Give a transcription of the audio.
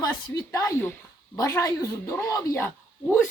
Вас вітаю, бажаю здоров'я,